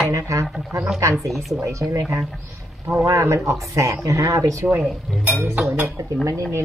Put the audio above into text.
นะคะถ้าต้องการสีสวยใช่ไหมคะ เพราะว่ามันออกแสกนะคะเอาไปช่วยสีสวยเนี่ยป้าติ๋มไม่ได้เน้น